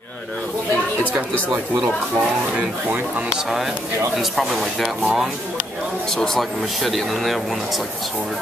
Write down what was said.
Yeah, I know. It's got this like little claw and point on the side, and it's probably like that long. So it's like a machete, and then they have one that's like a sword.